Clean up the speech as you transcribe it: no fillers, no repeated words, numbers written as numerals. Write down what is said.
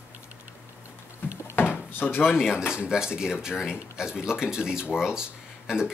So join me on this investigative journey as we look into these worlds and the